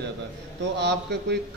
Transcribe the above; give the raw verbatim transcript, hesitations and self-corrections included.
जाता है। तो आपका कोई।